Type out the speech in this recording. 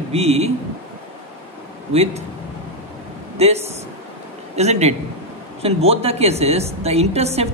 B with this, isn't it? So in both the cases, the intercept